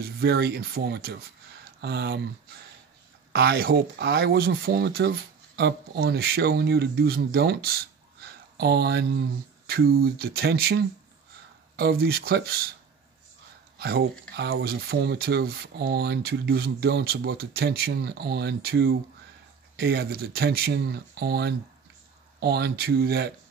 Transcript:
Very informative. I hope I was informative up on the showing you the do's and don'ts on to the tension of these clips. I hope I was informative on to the do's and don'ts about the tension on to the tension on to that.